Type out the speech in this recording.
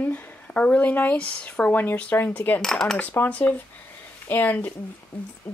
Are really nice for when you're starting to get into unresponsive, and